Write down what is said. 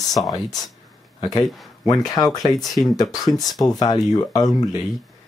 Side, okay, when calculating the principal value only,